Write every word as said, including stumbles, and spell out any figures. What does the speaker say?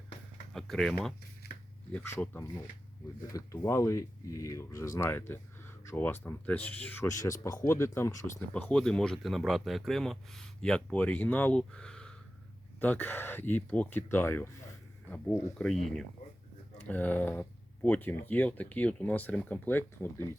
Окремо, якщо там, ну, ви дефектували і вже знаєте, що у вас там те, що щось походить, там, щось не походить, можете набрати окремо, як по оригіналу, так і по Китаю або Україні. Е, Потім є такий от у нас ремкомплект. От дивіться.